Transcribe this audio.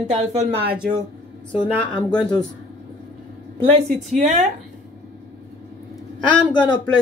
Al formaggio. So now I'm going to place it here. I'm gonna place.